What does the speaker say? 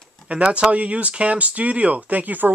And that's how you use CamStudio. Thank you for